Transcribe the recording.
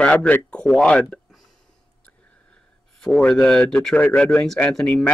Fabric quad for the Detroit Red Wings, Anthony